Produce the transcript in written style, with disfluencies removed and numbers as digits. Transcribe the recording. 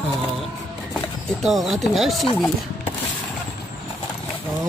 Ito ang ating RCB.